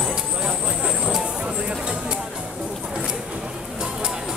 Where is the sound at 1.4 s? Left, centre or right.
Right.